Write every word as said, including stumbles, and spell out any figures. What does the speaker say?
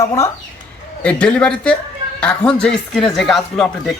না। এই ডেলিভারিতে এখন যে স্ক্রিনে যে গাছগুলো আপনি দেখতে।